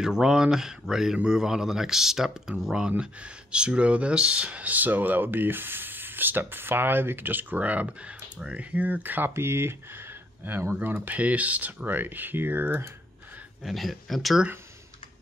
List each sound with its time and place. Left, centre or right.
0.0 s speech: centre
8.7 s speech: right
9.3 s speech: right
13.6 s speech: centre